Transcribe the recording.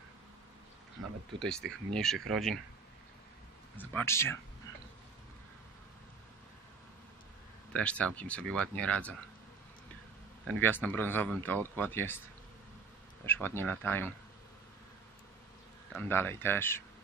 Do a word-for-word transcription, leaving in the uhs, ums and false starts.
Nawet tutaj z tych mniejszych rodzin. Zobaczcie. Też całkiem sobie ładnie radzą. Ten w jasnobrązowym to odkład jest. Też ładnie latają. Tam dalej też.